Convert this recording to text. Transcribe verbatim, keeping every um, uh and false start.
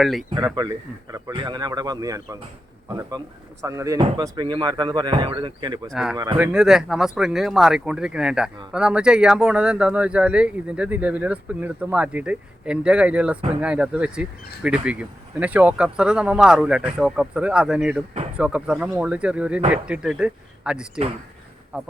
പള്ളി. ഇടപ്പള്ളി, ഇടപ്പള്ളി. അങ്ങനെ അവിടെ വന്ന് ഞാനിപ്പം വന്നപ്പം സംഗതി എനിക്കിപ്പോൾ സ്പ്രിങ് മാറ്റാന്ന് പറഞ്ഞാൽ ഞാൻ ഇവിടെ നിൽക്കേണ്ടി ഇപ്പോൾ സ്പ്രിങ് മാറാൻ. സ്പ്രിങ് ഇതേ, നമ്മ സ്പ്രിങ് മാറിക്കൊണ്ടിരിക്കണേട്ടാ. അപ്പൊ നമ്മൾ ചെയ്യാൻ പോണത് എന്താന്ന് വെച്ചാൽ, ഇതിന്റെ നിലവിലുള്ള സ്പ്രിങ് എടുത്ത് മാറ്റിയിട്ട് എന്റെ കയ്യിലുള്ള സ്പ്രിങ് അതിന്റെ അകത്ത് വെച്ച് പിടിപ്പിക്കും. പിന്നെ ഷോക്ക് അബ്സർ നമ്മൾ മാറൂല കേട്ടോ. ഷോക്ക് അബ്സർ അതന്നെ ഇടും. ഷോക്ക് അബ്സറിന്റെ മുകളിൽ ചെറിയൊരു നെറ്റ് ഇട്ടിട്ട് അഡ്ജസ്റ്റ് ചെയ്യും. അപ്പോൾ.